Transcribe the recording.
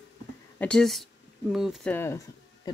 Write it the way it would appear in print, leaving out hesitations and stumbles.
I just moved it